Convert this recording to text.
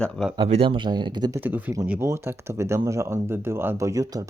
A wiadomo, że gdyby tego filmu nie było, tak to wiadomo, że on by był albo jutro, albo